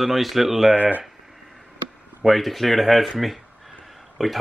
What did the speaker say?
A nice little way to clear the head for me. I